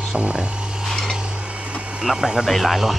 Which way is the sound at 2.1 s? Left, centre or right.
Centre.